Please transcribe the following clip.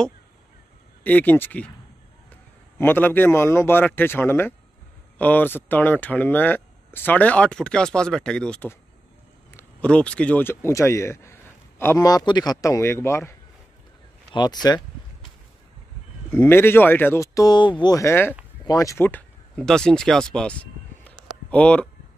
1 inch की, मतलब कि मान लो 12 अट्ठे 96 और 97 98, 8.5 फुट के आसपास बैठेगी दोस्तों रोप्स की जो ऊंचाई है। अब मैं आपको दिखाता हूँ एक बार हाथ से। मेरी जो हाइट है दोस्तों वो है 5 फुट 10 इंच के आसपास और।